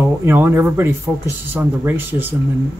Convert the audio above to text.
You know, and everybody focuses on the racism and